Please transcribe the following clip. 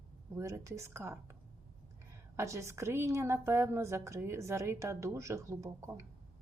Вирити скарб. Адже скриня, напевно, зарита дуже глибоко.